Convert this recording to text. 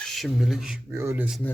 Şimdilik bir öylesine.